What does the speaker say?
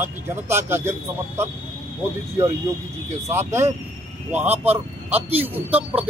की जनता का जन समर्थन मोदी जी और योगी जी के साथ है। वहां पर अति उत्तम।